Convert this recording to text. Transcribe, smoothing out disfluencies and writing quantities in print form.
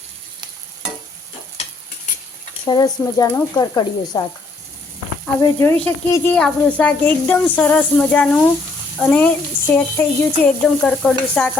સરસ મજાનું કરકડિયું શાક. આપણે જોઈ શકીએ છીએ, આપણું શાક એકદમ સરસ મજાનું અને સેટ થઈ ગયું છે, એકદમ કરકડું શાક.